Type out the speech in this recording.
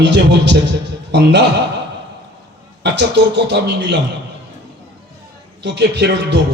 নিজে বলছেন, বান্দা আচ্ছা তোর কথা আমি নিলাম, তোকে ফেরত দেবো।